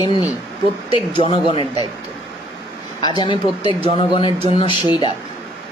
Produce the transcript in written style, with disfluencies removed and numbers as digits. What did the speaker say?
তেমনি প্রত্যেক জনগণের দায়িত্ব। আজ আমি প্রত্যেক জনগণের জন্য সেই ডাক।